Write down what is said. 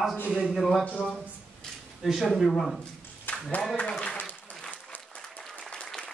Positive they can get elected on, they shouldn't be running. If all they got.